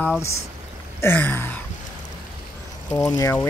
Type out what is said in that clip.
House. On